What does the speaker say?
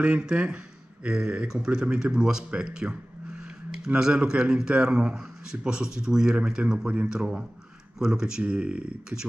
Lente è completamente blu a specchio. Il nasello che è all'interno si può sostituire mettendo poi dentro quello che ci